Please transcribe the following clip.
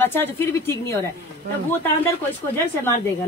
अच्छा जो फिर भी ठीक नहीं हो रहा है, तब वो तांदर को इसको जड़ से मार देगा।